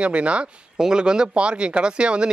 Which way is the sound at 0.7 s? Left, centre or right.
Centre.